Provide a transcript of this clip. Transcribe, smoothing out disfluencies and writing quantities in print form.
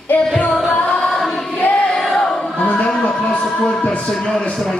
He probado y quiero Vamos a dar un aplauso fuerte al Señor esta mañana.